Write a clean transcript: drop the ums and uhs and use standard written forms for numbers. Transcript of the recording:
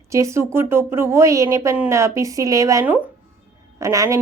જે સૂકું ટોપરું હોય એને પણ પીસી લેવાનું અને આને.